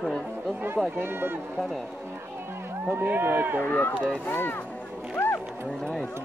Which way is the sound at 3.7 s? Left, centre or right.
Left.